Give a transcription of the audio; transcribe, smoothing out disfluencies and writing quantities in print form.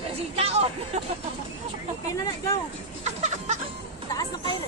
Sige kaon. Okay na na, go. Taas na kayo.